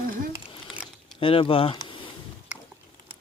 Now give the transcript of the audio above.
Merhaba.